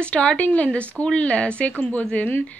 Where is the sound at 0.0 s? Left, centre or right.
Left.